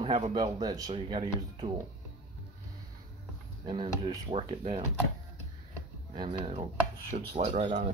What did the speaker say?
Have a beveled edge, so you got to use the tool. And then just work it down. And then it should slide right on.